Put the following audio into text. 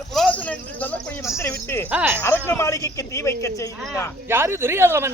புரோசன் என்று சொல்லக்கூடிய மந்திரி விட்டு அரக்க மாளிகைக்கு தீ வைக்க செய்தான். யாரு? துரியோதன.